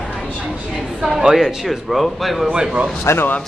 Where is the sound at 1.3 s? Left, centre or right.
Centre.